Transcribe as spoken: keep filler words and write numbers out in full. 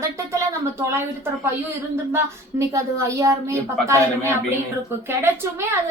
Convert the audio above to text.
பதட்டத்துல நம்ம தொலைவிட்டு ஐயோ இருந்திருந்தா இன்னைக்கு அது ஐயாயிரமே பத்தாயிரமே அப்படின்னு இருக்கும். கிடைச்சுமே அது.